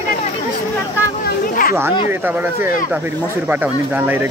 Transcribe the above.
सो हामी यताबाट चाहिँ उता फेरि मसुरपाटा भन्ने जान लागिरहेको।